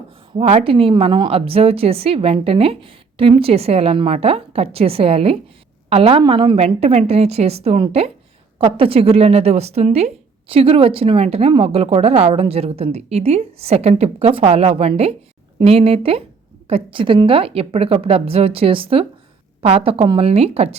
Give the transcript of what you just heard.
వాటిని మనం అబ్జర్వ్ చేసి వెంటనే ట్రిమ్ చేసేయాలన్నమాట, కట్ చేసేయాలి. అలా మనం వెంట వెంటనే చేస్తూ ఉంటే కొత్త చిగురులు అనేది వస్తుంది. చిగురు వచ్చిన వెంటనే మొగ్గలు కూడా రావడం జరుగుతుంది. ఇది సెకండ్ టిప్గా ఫాలో అవ్వండి. నేనైతే ఖచ్చితంగా ఎప్పటికప్పుడు అబ్జర్వ్ చేస్తూ పాత కొమ్మల్ని కట్.